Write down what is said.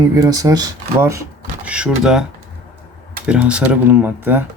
Bir hasar var. Şurada bir hasarı bulunmakta.